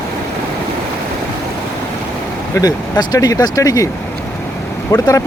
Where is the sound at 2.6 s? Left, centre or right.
Left.